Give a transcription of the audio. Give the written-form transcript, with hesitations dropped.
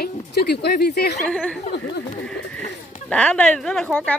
Chưa kịp quay video. Đá đây rất là khó cắn.